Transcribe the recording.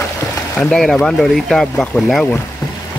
Anda grabando ahorita bajo el agua.